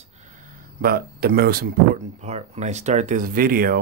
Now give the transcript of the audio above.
But the most important part when I start this video.